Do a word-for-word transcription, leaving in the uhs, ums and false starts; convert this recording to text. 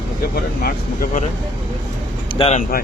মুখে পড়েন, মাস্ক মুখে পড়েন। দাঁড়ান ভাই।